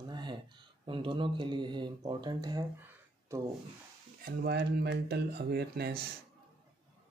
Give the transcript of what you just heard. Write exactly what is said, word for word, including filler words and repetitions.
है, उन दोनों के लिए ये इम्पोर्टेंट है। तो एनवायरमेंटल अवेयरनेस।